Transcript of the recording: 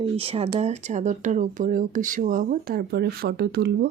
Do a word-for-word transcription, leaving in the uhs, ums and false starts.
এই সাদা চাদরটার ওপরে ওকে শোয়াবো, তারপরে ফটো তুলবো।